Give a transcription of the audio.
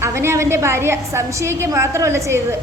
അവനെ അവന്റെ ഭാര്യ സംശയിക്കുക മാത്രമല്ല ചെയ്തത്.